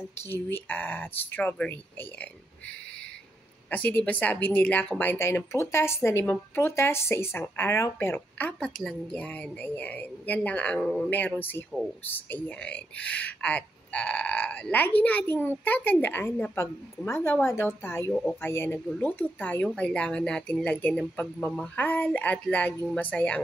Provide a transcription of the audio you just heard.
Kiwi at strawberry. Ayan. Kasi di ba sabi nila, kumain tayo ng prutas na 5 prutas sa isang araw, pero 4 lang yan. Ayan. Yan lang ang meron si host. Ayan. At lagi nating tatandaan na pag gumagawa daw tayo o kaya nagluluto tayo, kailangan natin lagyan ng pagmamahal at laging masaya ang